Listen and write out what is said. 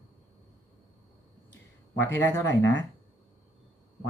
วัดให้ได้เท่าไหร่นะ